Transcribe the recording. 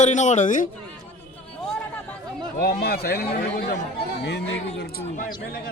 వినబడది. ఓ అమ్మా, సైలెంట్ కొంచెం. మీకు కరెక్ట్.